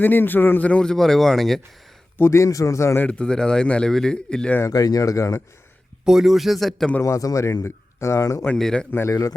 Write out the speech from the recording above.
ഇതിന് ഇൻഷുറൻസിനെ കുറിച്ച് പറയുവാണെങ്കിൽ പുതിയ ഇൻഷുറൻസാണ് എടുത്തു തരിക. അതായത് നിലവിൽ ഇല്ല, കഴിഞ്ഞ് കിടക്കുകയാണ്. പൊല്യൂഷൻ സെപ്റ്റംബർ മാസം വരെ ഉണ്ട്. അതാണ് വണ്ടിയുടെ നിലവിലെ.